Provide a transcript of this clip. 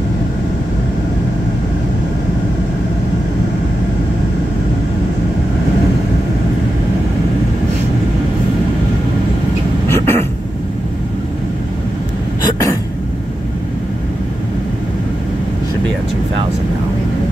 Should be at 2,000 now.